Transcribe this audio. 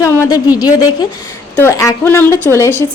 আমাদের ভিডিও দেখে। তো এখন আমরা চলে এসেছি।